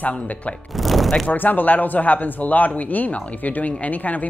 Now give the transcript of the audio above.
Telling the click. Like for example, that also happens a lot with email. If you're doing any kind of